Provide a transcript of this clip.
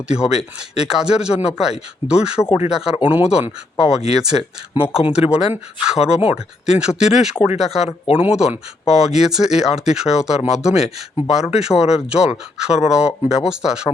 হবে। এই কাজের জন্য প্রায় 200 কোটি টাকার অনুমোদন পাওয়া গিয়েছে। মুখ্যমন্ত্রী বলেন, সর্বমোট 330 কোটি টাকার অনুমোদন পাওয়া গিয়েছে। এই আর্থিক সহায়তার মাধ্যমে 12টি শহরের জল সরবরাহ ব্যবস্থা।